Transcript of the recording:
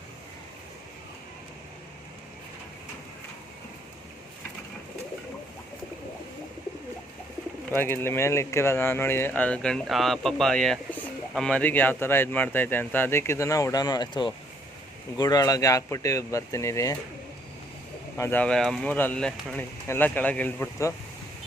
ಇವಾಗ ಇಲ್ಲಿ ಮೇಲೆ ಇಕ್ಕಿರೋದ ನೋಡಿ, ಅದು ಗಂಡು ಆ ಪಾಪ ಆ ಮರಿಗೆ ಯಾವ ಥರ ಇದು ಮಾಡ್ತೈತೆ ಅಂತ. ಅದಕ್ಕೆ ಇದನ್ನು ಉಡಾನು ಆಯಿತು, ಗೂಡೊಳಗೆ ಹಾಕ್ಬಿಟ್ಟು ಬರ್ತೀನಿ ರೀ. ಅದಾವೆ ಆ ಮೂರಲ್ಲೇ ನೋಡಿ, ಎಲ್ಲ ಕೆಳಗೆ ಇಳ್ದ್ಬಿಡ್ತು.